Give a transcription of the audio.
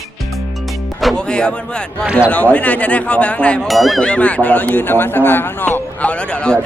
โอเคครับเพื่อนๆก็เดี๋ยวเราไม่น่าจะได้เข้าไปข้างในเพราะว่าคนเยอะมากเดี๋ยวเรายืนนมัสการข้างนอกเอาแล้วเดี๋ยวเรา